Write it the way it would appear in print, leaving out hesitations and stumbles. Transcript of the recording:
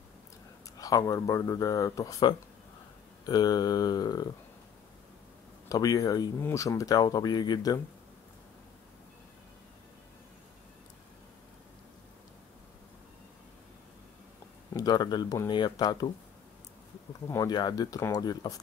الحجر برضو ده تحفة، طبيعي، ال motion بتاعه طبيعي جدا. الدرجة البنية بتاعته، رمادي عدت رمادي.